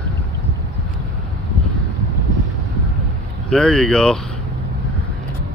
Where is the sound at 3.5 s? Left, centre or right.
Centre.